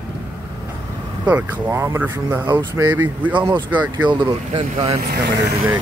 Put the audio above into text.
About a kilometer from the house, maybe. We almost got killed about 10 times coming here today.